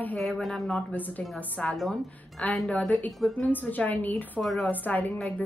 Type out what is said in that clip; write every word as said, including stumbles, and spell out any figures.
Hair when I'm not visiting a salon, and uh, the equipments which I need for uh, styling like this.